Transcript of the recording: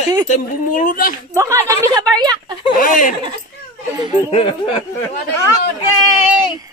Tembo mulo da. Baka na mi sa barya. Ay. Okay.